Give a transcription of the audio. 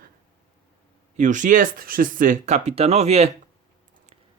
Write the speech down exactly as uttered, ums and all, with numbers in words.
Już jest, wszyscy kapitanowie.